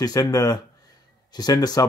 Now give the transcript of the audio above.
She's in the sub.